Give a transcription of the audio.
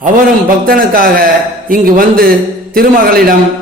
அவரும் பக்தனுக்காக இங்கு வந்து திருமகளிடம்